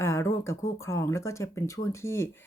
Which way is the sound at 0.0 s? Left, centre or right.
Centre.